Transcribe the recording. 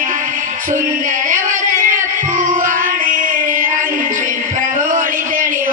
സുന്ദരവദനപ്പൂവാണ്, അഞ്ചിൽ പ്രഭോളി.